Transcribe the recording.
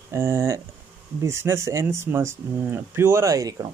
Business ends must pure ആയിരിക്കണം.